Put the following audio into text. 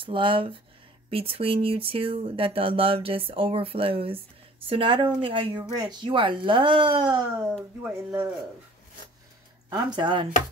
Love between you two that the love just overflows. So not only are you rich, you are love. You are in love. I'm done.